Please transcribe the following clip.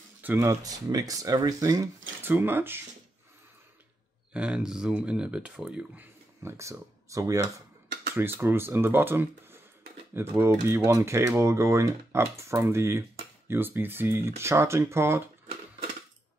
To not mix everything too much. And zoom in a bit for you, like so. So we have three screws in the bottom. It will be one cable going up from the USB-C charging port.